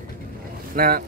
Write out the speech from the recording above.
Nah.